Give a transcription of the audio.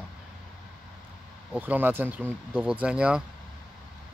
Ochrona centrum dowodzenia.